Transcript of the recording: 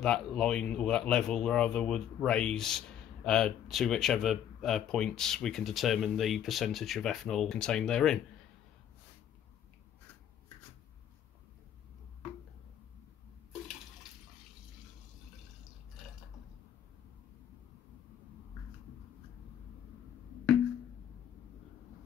That line, or that level rather, would raise to whichever points we can determine the percentage of ethanol contained therein.